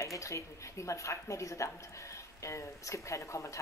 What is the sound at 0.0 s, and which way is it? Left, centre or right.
A woman's voice, left.